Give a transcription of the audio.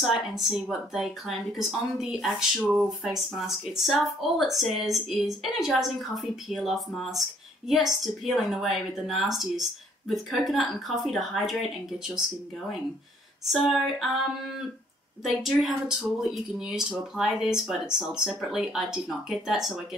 And see what they claim, because on the actual face mask itself, all it says is energizing coffee peel off mask. Yes to peeling away with the nasties, with coconut and coffee to hydrate and get your skin going. So they do have a tool that you can use to apply this, but it's sold separately. I did not get that, so I guess